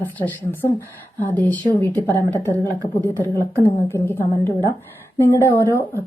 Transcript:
ഫ്രസ്ട്രേഷൻസും ദേഷ്യവും വീട്ടിൽ പറയാൻ പറ്റാത്ത തെറികളൊക്കെ, പുതിയ തെറികളൊക്കെ നിങ്ങൾക്ക് എനിക്ക് കമൻറ്റ് വിടാം. നിങ്ങളുടെ ഓരോ